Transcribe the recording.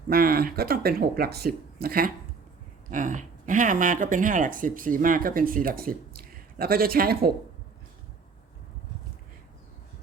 มาก็ต้องเป็น6หลัก10นะคะ5มาก็เป็น5หลัก10 4มาก็เป็น4หลัก10เราก็จะใช้6